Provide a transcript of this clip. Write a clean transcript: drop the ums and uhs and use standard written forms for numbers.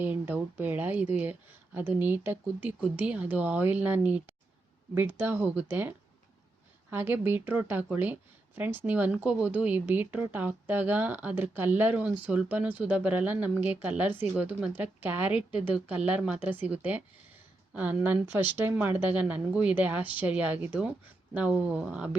ಏನು ಡೌಟ್ ಬೇಡ. ಅದು ನೀಟಾಗಿ ಕುದ್ದಿ ಕುದ್ದಿ ಅದು ಆಯಿಲ್ನ ನೀಟ್ ಬಿಡ್ತಾ ಹೋಗುತ್ತೆ. ಹಾಗೆ ಬೀಟ್ರೋಟ್ ಹಾಕ್ಕೊಳ್ಳಿ ಫ್ರೆಂಡ್ಸ್. ನೀವು ಅನ್ಕೋಬೋದು ಈ ಬೀಟ್ರೋಟ್ ಹಾಕಿದಾಗ ಅದ್ರ ಕಲ್ಲರು ಒಂದು ಸ್ವಲ್ಪನೂ ಸುಧಾ ಬರೋಲ್ಲ. ನಮಗೆ ಕಲ್ಲರ್ ಸಿಗೋದು ಮಾತ್ರ ಕ್ಯಾರೆಟ್ದು ಕಲ್ಲರ್ ಮಾತ್ರ ಸಿಗುತ್ತೆ. ನಾನು ಫಸ್ಟ್ ಟೈಮ್ ಮಾಡಿದಾಗ ನನಗೂ ಇದೇ ಆಶ್ಚರ್ಯ ಆಗಿದ್ದು. ನಾವು.